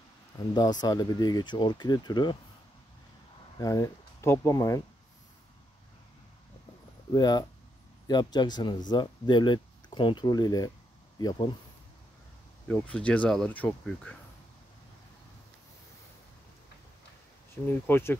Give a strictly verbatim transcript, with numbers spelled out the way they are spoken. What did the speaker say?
Yani dağ salebi diye geçiyor. Orkide türü. Yani toplamayın veya yapacaksanız da devlet kontrolüyle yapın. Yoksa cezaları çok büyük. Şimdi hoşça.